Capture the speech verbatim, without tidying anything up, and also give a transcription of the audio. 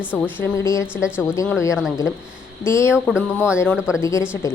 Social മീഡിയയിൽ ചില ചോദ്യങ്ങളുയർന്നെങ്കിലും ദിയയോ കുടുംബമോ അതിനോട് പ്രതികരിച്ചിട്ടില്ല.